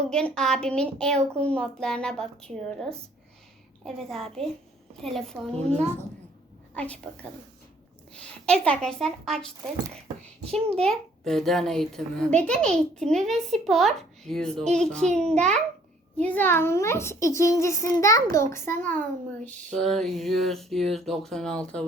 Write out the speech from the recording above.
Bugün abimin e-okul notlarına bakıyoruz. Evet abi, telefonunu aç bakalım. Evet arkadaşlar, açtık. Şimdi beden eğitimi. Beden eğitimi ve spor 190. İlkinden 100 almış, ikincisinden 90 almış. 100, 196.